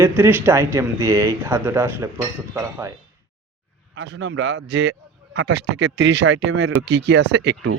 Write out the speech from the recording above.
30টা item দিয়ে এই খাদ্যটা আসলে প্রস্তুত করা হয়। আসুন আমরা যে 28 থেকে 30 আইটেমের কি কি আছে একটু।